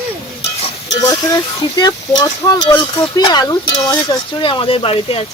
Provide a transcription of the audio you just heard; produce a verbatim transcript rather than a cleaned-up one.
এবছরের শীতে প্রথম ওলকপি আলু চিংড়ি মাছের চচ্চড়ি আমাদের বাড়িতে আছে।